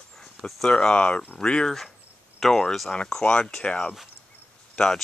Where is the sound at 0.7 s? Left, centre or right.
Centre.